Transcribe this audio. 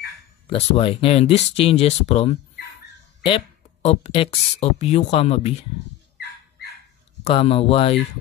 Plus y. Ngayon, this changes from f of x of u comma v comma y.